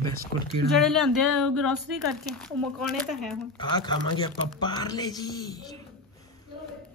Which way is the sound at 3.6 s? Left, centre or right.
Centre.